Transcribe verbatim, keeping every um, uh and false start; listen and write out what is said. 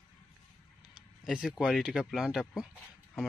ऐसे क्वालिटी का प्लांट आपको।